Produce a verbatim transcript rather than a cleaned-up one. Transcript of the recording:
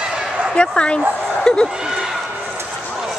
You're fine.